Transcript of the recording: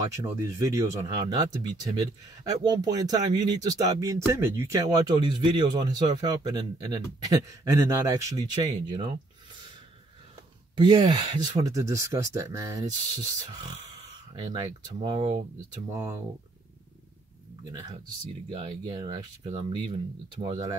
Watching all these videos on how not to be timid. At one point in time, you need to stop being timid. You can't watch all these videos on self-help and then not actually change, you know? But yeah, I just wanted to discuss that, man. It's just, and like tomorrow, I'm gonna have to see the guy again, actually, because I'm leaving. Tomorrow's our